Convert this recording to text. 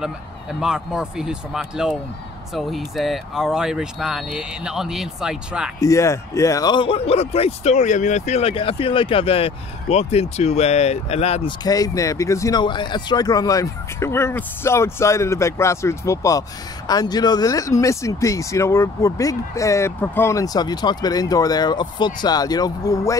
And Mark Murphy, who's from Athlone. So he's our Irish man on the inside track. Yeah, yeah. Oh, what a great story. I mean, I feel like I've walked into Aladdin's cave now, because, you know, at Striker Online, we're so excited about grassroots football. And, you know, the little missing piece, you know, we're big proponents of, you talked about indoor there, of futsal. You know, we're way